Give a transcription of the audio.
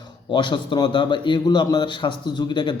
অসচেতনতা বা এগুলো আপনাদের স্বাস্থ্য ঝুঁকিটাকে।